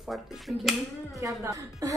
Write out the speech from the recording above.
Foarte șmecher. Chiar da.